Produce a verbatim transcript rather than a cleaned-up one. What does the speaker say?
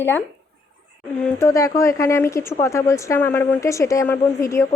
দিলাম। তো দেখো, এখানে আমি কিছু কথা বলছিলাম আমার বোনকে, সেটাই আমার বোন ভিডিও।